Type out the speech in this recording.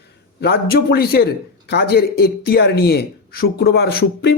রাজ্য পুলিশের কাজের এখতিয়ার নিয়ে শুক্রবার সুপ্রিম।